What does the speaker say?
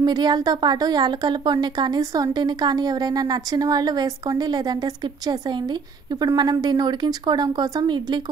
మిరియాలతో పాటు యాలకుల పొడిని కానీ సొంటిని కానీ ఎవరైనా నచ్చిన వాళ్ళు వేసుకోండి, లేదంటే స్కిప్ చేసేయండి. ఇప్పుడు మనం దీన్ని ఉడికించుకోవడం కోసం ఇడ్లీ